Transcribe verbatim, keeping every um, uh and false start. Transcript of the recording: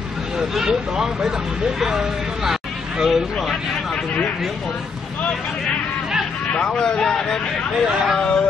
Cứ mút đó, mấy thằng mút nó làm. Ừ đúng rồi, nó làm từng miếng miếng một. Báo đây là đây, đây là.